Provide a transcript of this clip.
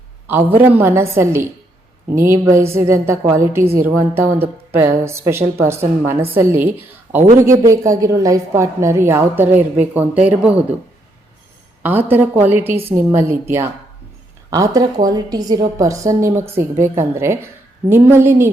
ಅವರ ಮನಸ್ಸಲ್ಲಿ ನೀವು ಬಯಸಿದಂಥ ಕ್ವಾಲಿಟೀಸ್ ಇರುವಂಥ ಒಂದು ಸ್ಪೆಷಲ್ ಪರ್ಸನ್ ಮನಸ್ಸಲ್ಲಿ ಅವರಿಗೆ ಬೇಕಾಗಿರೋ ಲೈಫ್ ಪಾರ್ಟ್ನರ್ ಯಾವ ಥರ ಇರಬೇಕು ಅಂತ ಇರಬಹುದು. ಆ ಥರ ಕ್ವಾಲಿಟೀಸ್ ನಿಮ್ಮಲ್ಲಿದೆಯಾ? ಆ ಥರ ಕ್ವಾಲಿಟೀಸ್ ಇರೋ ಪರ್ಸನ್ ನಿಮಗೆ ಸಿಗಬೇಕಂದ್ರೆ ನಿಮ್ಮಲ್ಲಿ ನೀವು.